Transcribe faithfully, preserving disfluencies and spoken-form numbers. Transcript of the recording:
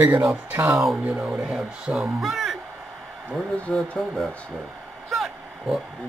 Big enough town, you know, to have some. Where does uh, Tovatz live? What?